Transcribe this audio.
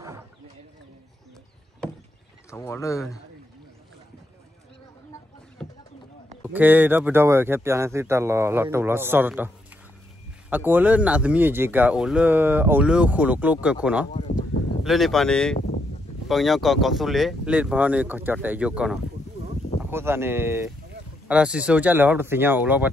သဝီလၢ OK ဒီပုၢ်ဒီဝဲၢ် ခဲပျးန့ၢ်သုတၢ်လီၢ်လီၤတိၢ်လီၤဆီတတီၤ, အကိးလၢနးသမံအက့ၤကၤ အိၣ်လၢဃိာ်လိာ်ကျိကၢၢ်ခိၣ်နီၤ, လၢန့ၣ်ပၤန့ၣ် ပှၤကညီကီၢ်ကီၢ်သူလ့ၤ လၢတပၤန့ၣ် ကီၢ်ကၠီၣ်တဲာ်ယိၤကီၢ်နီၤ, အဃိသတးန့ၣ် အတၢ်စံၣ်စိၤကလဲၣ်ဟီပတသ့ၣ်ညါအိၣ်လီၤ ပှၤ